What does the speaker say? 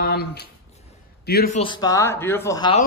Beautiful spot, beautiful house.